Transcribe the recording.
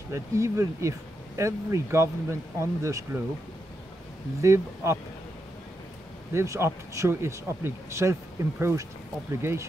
That even if every government on this globe lives up to its self-imposed obligation.